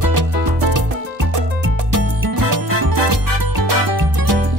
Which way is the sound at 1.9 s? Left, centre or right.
Right.